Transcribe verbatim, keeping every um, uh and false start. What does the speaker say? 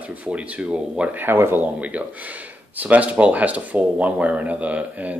Through forty-two or what, however long we go. Sevastopol has to fall one way or another, and